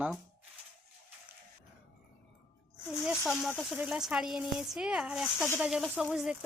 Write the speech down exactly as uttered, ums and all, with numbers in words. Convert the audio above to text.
এই যে সব মটরশুঁটিগুলো ছাড়িয়ে নিয়েছি, আর একটা দুটো যেগুলো সবুজ দেখতে।